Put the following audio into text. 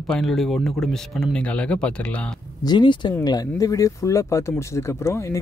பயனுள்ள ஒன்று கூட மிஸ் பண்ணாமல் நீங்கள் அழகாக பார்த்துடலாம். ஜீனியஸ் தங்கங்களா, இந்த வீடியோ ஃபுல்லாக பார்த்து முடிச்சதுக்கப்புறம்.